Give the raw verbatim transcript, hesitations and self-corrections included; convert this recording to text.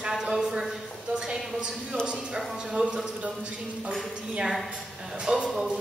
Gaat over datgene wat ze nu al ziet, waarvan ze hoopt dat we dat misschien over tien jaar uh, overal.